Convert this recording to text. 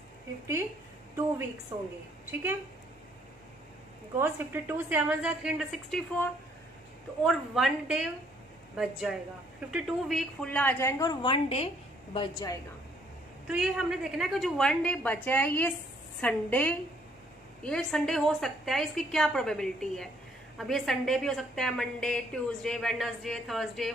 52 weeks होंगे, ठीक है, because 52 7 364, तो और 1 डे बच जाएगा, 52 वीक फुल आ जाएंगे और 1 डे बच जाएगा। तो ये हमने देखना है कि जो 1 डे बचा है ये संडे हो सकता है, इसकी क्या प्रोबेबिलिटी है। अब ये संडे भी हो सकता है, Monday, Tuesday, Wednesday, Thursday,